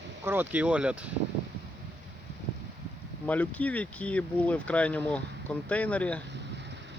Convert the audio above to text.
Короткий огляд малюків, які були в крайньому контейнері.